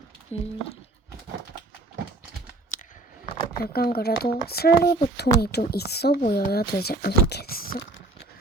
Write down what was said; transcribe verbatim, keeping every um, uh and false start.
음, 약간 그래도 슬리브통이 좀 있어 보여야 되지 않겠어?